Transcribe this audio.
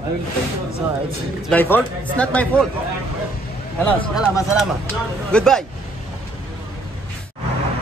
So it's my fault? It's not my fault. خلاص، يلا مع السلامة. Goodbye.